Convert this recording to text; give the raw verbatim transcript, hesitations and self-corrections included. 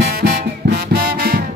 (no speech)